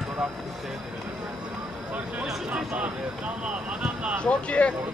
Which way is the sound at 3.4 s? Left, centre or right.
Right.